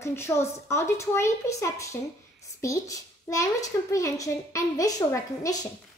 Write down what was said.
Controls auditory perception, speech, language comprehension, and visual recognition.